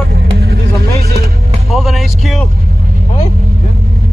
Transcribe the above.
This amazing Holden HQ. Hey?